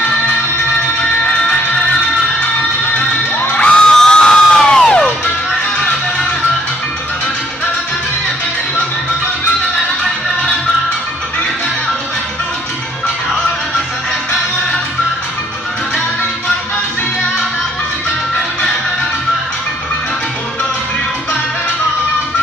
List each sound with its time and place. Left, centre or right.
3.5 s music: centre